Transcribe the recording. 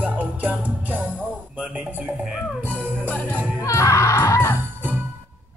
Gạo trắng trong mà nên duyên hẹn.